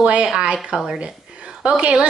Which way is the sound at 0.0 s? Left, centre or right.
Right.